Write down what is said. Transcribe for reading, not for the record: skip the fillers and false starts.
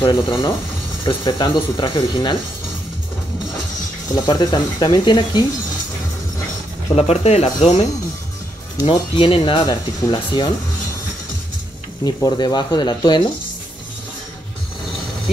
Por el otro no, respetando su traje original. Por la parte también tiene aquí, por la parte del abdomen, no tiene nada de articulación, ni por debajo del atuendo.